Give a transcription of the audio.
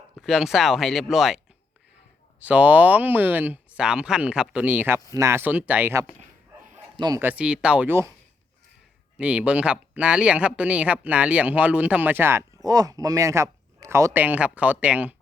เครื่องเศร้าให้เรียบร้อย 23,000ครับตัวนี้ครับน่าสนใจครับ นมกระซีเต้าอยู่ นี่เบิ้งครับนาเลี้ยงครับตัวนี้ครับนาเลี้ยงหัวลุนธรรมชาติ โอ้บ่แม่นครับ เขาแต่งครับ เขาแต่ง